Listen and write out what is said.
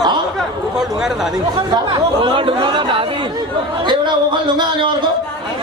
एउटा ओखलढुङ्गा अनि अर्को।